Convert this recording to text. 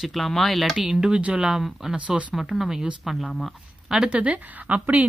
வச்சுக்கலாமா, இல்லாட்டி இண்டிவிஜுவலான சோர்ஸ் மட்டும் நம்ம யூஸ் பண்ணலாமா? அடுத்தது அப்படி.